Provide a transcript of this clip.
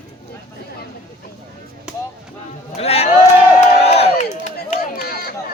นั่นแหละ